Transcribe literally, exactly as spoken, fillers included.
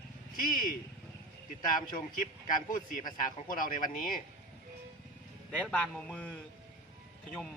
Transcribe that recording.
ที่ติดตามชมคลิปการพูดสี่ภาษาของพวกเราในวันนี้ ដែលបានមកមើលខ្ញុំ។